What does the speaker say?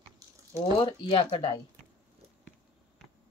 और या कढ़ाई।